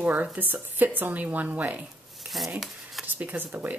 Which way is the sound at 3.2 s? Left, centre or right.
Right.